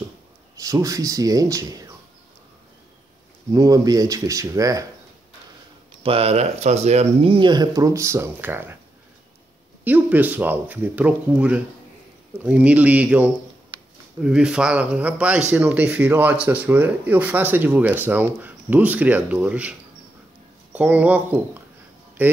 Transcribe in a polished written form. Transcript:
Suficiente no ambiente que estiver para fazer a minha reprodução, cara. E o pessoal que me procura e me ligam, me fala, rapaz, você não tem filhotes, essas coisas. Eu faço a divulgação dos criadores, coloco.